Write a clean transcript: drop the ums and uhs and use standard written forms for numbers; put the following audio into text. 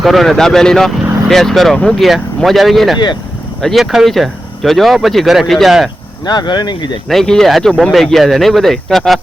કરો ને દાબેલીનો ટેસ્ટ કરો. શું કહે, મોજ આવી ગઈ ને? હજી એક ખાવી છે? જોજો, પછી ઘરે ખીજા. ના, ઘરે નહીં ખીજાય. નહીં ખીજાય? સાચું, બોમ્બે ગયા છે નહીં બધે.